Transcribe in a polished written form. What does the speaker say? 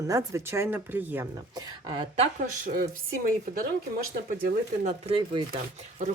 Надзвичайно приємно. Також всі мої подарунки можна поділити на три види.